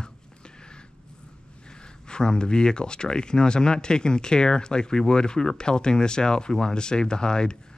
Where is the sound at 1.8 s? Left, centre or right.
Left.